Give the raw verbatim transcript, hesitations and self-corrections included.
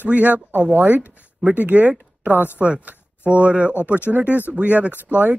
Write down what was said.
We have avoid, mitigate, transfer. For uh, opportunities, we have exploit.